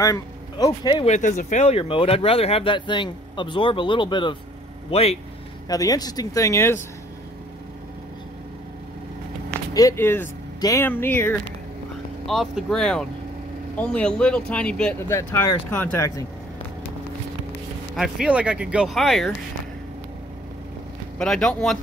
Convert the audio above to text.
I'm okay with as a failure mode. I'd rather have that thing absorb a little bit of weight. Now the interesting thing is, it is damn near off the ground. Only a little tiny bit of that tire is contacting. I feel like I could go higher, but I don't want